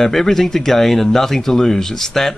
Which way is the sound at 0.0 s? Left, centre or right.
Centre.